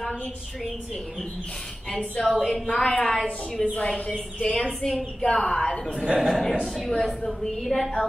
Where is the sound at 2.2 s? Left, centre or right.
Centre.